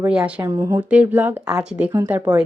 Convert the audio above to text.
বাড়ি আসার মুহূর্তের ব্লগ। আজ দেখুন তারপরে।